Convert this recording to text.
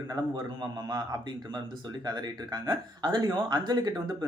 நிலைமை வரணுமா மாமா அப்படின்ற மாதிரி வந்து சொல்லி கதறிட்டு இருக்காங்க. அதுலயும் அஞ்சலி கிட்ட வந்து.